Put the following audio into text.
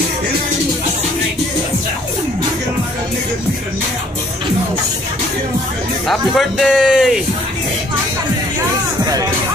Happy birthday!